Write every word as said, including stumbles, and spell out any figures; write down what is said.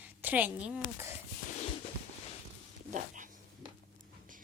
Trening. Dobra.